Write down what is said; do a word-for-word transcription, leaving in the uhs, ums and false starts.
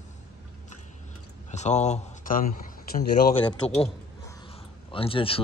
그래서 일단 좀 내려가게 냅두고 엔진을 주.